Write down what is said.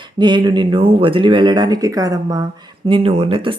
నేను నిన్ను వదిలి వెళ్ళడానికి కాదమ్మా, నిన్ను ఉన్నత.